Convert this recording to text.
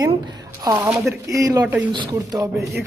আমাদের এই লটা ইউজ করতে হবে।